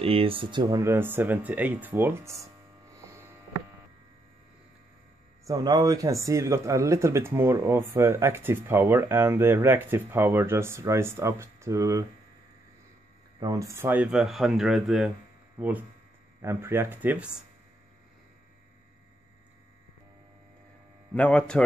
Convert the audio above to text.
is 278 volts. So now we can see we got a little bit more of active power, and the reactive power just rised up to around 500 volt amp reactives. Now I turn